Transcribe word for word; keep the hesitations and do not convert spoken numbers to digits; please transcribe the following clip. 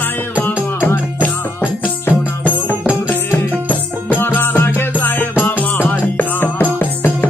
যায় বা মারিয়া। সোনা বন্ধু রে, মরার আগে যায় বা মারিয়া।